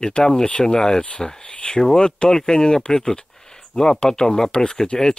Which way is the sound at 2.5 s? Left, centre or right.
Left.